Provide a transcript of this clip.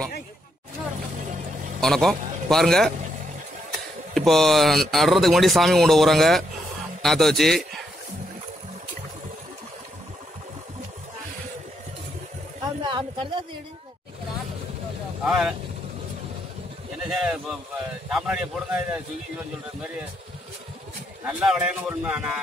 வணக்கம். பாருங்க, இப்போ நடுறதுக்கு முன்னாடி சாமி கும்பிட போகிறாங்க நாற்றை வச்சு. என்ன சார், இப்போ சாம்பிராணியை போடுங்க, இதை சுகி சொல்கிற மாதிரி நல்லா விளையணும். ஒரு.